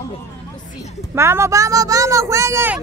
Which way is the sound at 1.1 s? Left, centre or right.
Centre.